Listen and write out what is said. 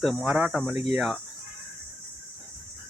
ಮಾರಾಟ ಮಳಿಗೆಯ.